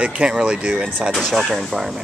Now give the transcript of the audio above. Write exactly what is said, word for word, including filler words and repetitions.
It can't really do inside the shelter environment.